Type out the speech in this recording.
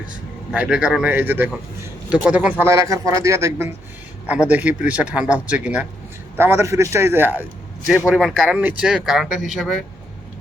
লাইটের কারণে এই যে দেখুন, তো কতক্ষণ ফালায় রাখার পরে দিয়ে দেখবেন আমরা দেখি ফ্রিজটা ঠান্ডা হচ্ছে কিনা। তো আমাদের ফ্রিজটা এই যে যে পরিমাণ কারেন্ট নিচ্ছে, কারেন্টের হিসাবে।